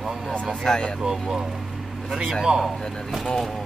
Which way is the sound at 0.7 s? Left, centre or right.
Left.